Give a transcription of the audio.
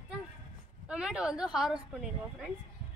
Tomato வந்து harvest பண்ணிடுவோம் friends.